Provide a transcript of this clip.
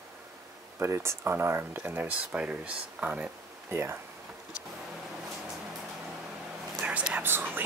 But it's unarmed and there's spiders on it. Yeah. There's absolutely